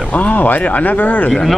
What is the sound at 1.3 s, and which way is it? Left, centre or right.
Speech, centre.